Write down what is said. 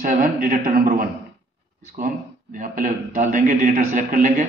7 detector number 1, इसको हम यहाँ पहले डाल देंगे, डिटेक्टर सेलेक्ट कर लेंगे।